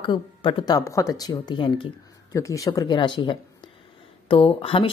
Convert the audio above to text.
पटुता बहुत अच्छी होती है इनकी, क्योंकि शुक्र की राशि है। तो हमेशा।